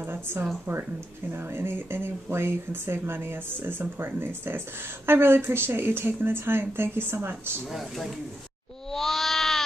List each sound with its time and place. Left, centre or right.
0.0 s a woman's voice: right
7.7 s speech: centre
8.9 s a sound: centre